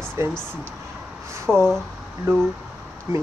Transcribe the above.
MC. Follow me.